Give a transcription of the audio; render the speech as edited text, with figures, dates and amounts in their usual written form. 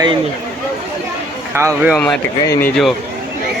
કઈ નહીં, ખાવા પીવા માટે કઈ નહીં જો.